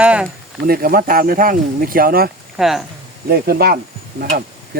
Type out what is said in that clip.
วันนี้ก็มาตามในทางแม่เขียวเนาะ ค่ะ เลขเพื่อนบ้านนะครับ